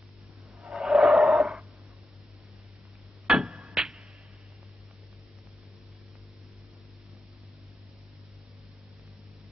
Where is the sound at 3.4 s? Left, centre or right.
Right.